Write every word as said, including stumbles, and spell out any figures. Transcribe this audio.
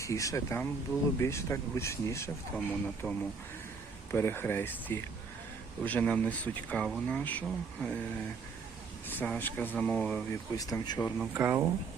Тіше, там було більш так гучніше в тому, на тому перехресті. Вже нам несуть каву нашу. Е, Сашка замовив якусь там чорну каву.